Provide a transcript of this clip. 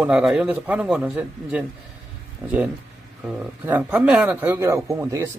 나라 이런 데서 파는 거는 이제 그냥 판매하는 가격이라고 보면 되겠습니다.